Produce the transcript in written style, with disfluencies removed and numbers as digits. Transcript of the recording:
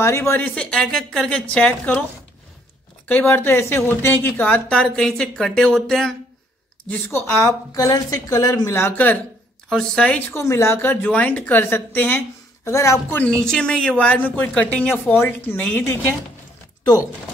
बारी बारी से एक एक करके चेक करो। कई बार तो ऐसे होते हैं कि एक आध तार कहीं से कटे होते हैं, जिसको आप कलर से कलर मिलाकर और साइज को मिलाकर ज्वाइंट कर सकते हैं। अगर आपको नीचे में ये वायर में कोई कटिंग या फॉल्ट नहीं दिखे तो।